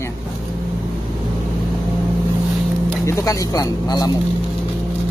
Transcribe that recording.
Itu kan iklan Lalamove.